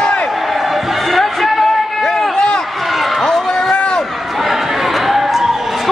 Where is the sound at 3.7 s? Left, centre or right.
Left.